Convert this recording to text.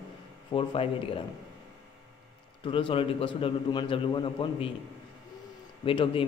458 gram. Total solute equals to W2 minus W1 upon V. Weight of the